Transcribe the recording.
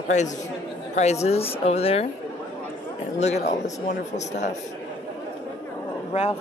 Prizes over there. And look at all this wonderful stuff.